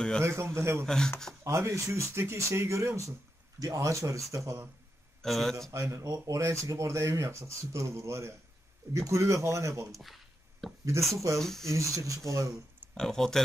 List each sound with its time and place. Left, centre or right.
0.2 s a man's voice: right
0.8 s speech: centre
1.4 s speech: right
5.2 s a man's voice: centre
5.7 s speech: right
10.0 s a sound: centre
11.3 s a man's voice: centre
11.6 s speech: right
12.9 s speech: centre